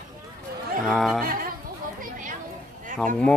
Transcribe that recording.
Hồng môn.